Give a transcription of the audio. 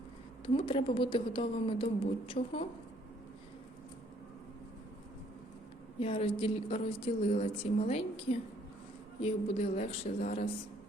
Тому треба бути готовими до будь-чого. Я розділила ці маленькі, їх буде легше зараз.